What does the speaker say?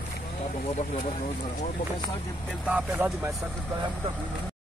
Tá bom, bora, bora, bora, bora. Vamos começar aqui, porque ele tava pesado demais, sabe que ele é muita coisa, né?